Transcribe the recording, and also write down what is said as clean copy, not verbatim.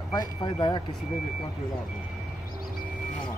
Fai da che si vede quanto è largo. No.